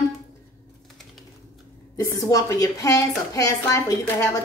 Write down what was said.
This is one for your past or past life, or you can have a